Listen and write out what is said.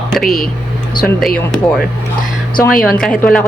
3. Sunod ay yung 4. So ngayon, kahit wala ko